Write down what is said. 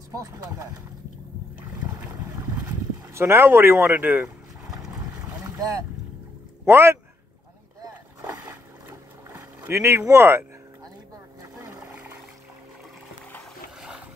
It's supposed to be like that. So now what do you want to do? I need that. What? I need that. You need what? I need your thing.